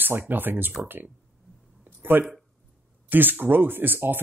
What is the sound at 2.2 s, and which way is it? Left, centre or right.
Speech, right.